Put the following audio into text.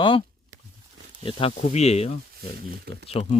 예, 다 굽이에요. 여기 좀.